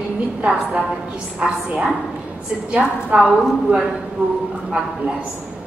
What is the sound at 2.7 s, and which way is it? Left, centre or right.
A woman's voice, right.